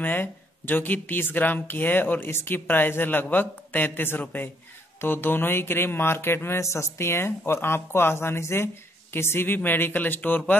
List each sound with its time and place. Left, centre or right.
0.0 s speech: left